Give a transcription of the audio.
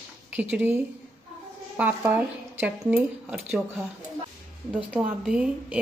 खिचड़ी, पापड़, चटनी और चोखा। दोस्तों आप भी।